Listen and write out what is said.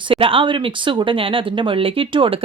ചെയ്ത ആ ഒരു മിക്സ് കൂടെ ഞാൻ അതിന്റെ മുകളിലേക്ക് ഇട്ട് കൊടുക്കുക.